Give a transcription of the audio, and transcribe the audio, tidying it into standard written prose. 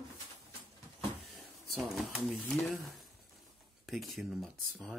So, dann haben wir hier Päckchen Nummer 2.